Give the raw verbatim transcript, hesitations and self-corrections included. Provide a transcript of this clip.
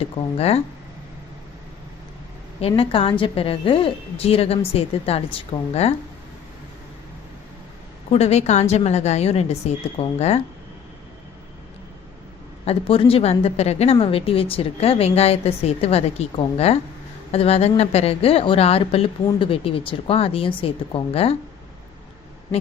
விட்டுக்கோங்க. எண்ணெய் காஞ்ச பிறகு ஜீரகம் சேர்த்து தாளிச்சுக்கோங்க. கூடவே காஞ்ச மிளகாயும் ரெண்டு சேர்த்துக்கோங்க. அது பொரிஞ்சு வந்த பிறகு நம்ம வெட்டி வச்சுருக்க வெங்காயத்தை சேர்த்து வதக்கிக்கோங்க. அது வதங்கின பிறகு ஒரு ஆறு பல் பூண்டு வெட்டி வச்சுருக்கோம், அதையும் சேர்த்துக்கோங்க.